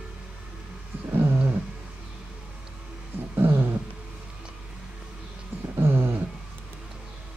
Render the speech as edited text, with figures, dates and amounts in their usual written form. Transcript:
(no speech)